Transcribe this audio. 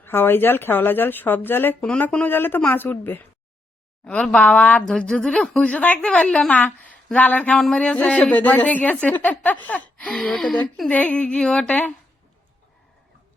হাওয়াই জাল, খেওলা জাল, সব জালে কোনো না কোনো জালে তো মাছ উঠবে। ওর বাবা ধৈর্য ধরে বসে থাকতে পারলো না, জালের কেমন মেরেছে, এসে বেঁধে বেঁধে গেছে। দেখি কি ওঠে।